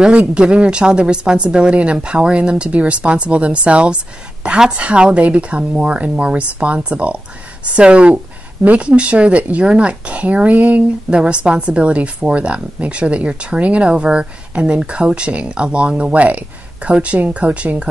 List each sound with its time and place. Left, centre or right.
0.0 s speech: right